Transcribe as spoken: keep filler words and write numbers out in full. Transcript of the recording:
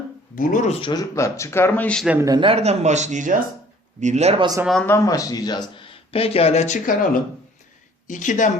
buluruz çocuklar. Çıkarma işlemine nereden başlayacağız? Birler basamağından başlayacağız. Pekala, çıkaralım. ikiden